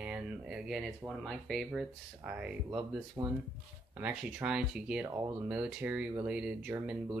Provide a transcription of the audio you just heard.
And again, it's one of my favorites. I love this one. I'm actually trying to get all the military related German.